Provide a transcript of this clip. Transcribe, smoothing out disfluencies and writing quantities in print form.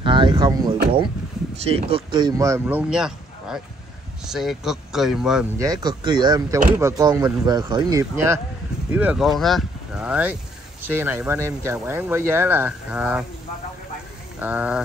2014, xe cực kỳ mềm luôn nha. Đấy, xe cực kỳ mềm, giá cực kỳ êm cho quý bà con mình về khởi nghiệp nha quý bà con ha. Đấy, xe này bên em chào bán với giá là